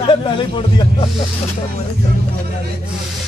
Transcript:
पहले ही फोड़ दिया।